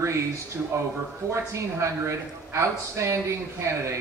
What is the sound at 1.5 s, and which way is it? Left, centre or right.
Speech, right.